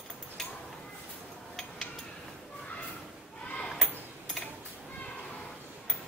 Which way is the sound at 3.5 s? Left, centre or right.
Centre.